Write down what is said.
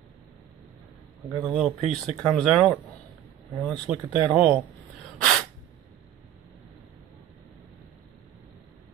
I got a little piece that comes out. Now let's look at that hole.